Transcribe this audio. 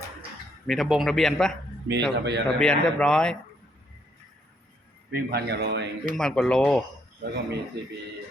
มีทะเบียนปะ มีทะเบียน ทะเบียนเรียบร้อย วิ่ง1,000กว่าโลเอง วิ่ง1,000กว่าโล แล้วก็มี CB.